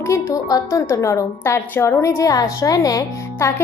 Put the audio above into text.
কিন্তু অত্যন্ত নরম। তার চরণে যে আশ্রয় নেয় তাকে।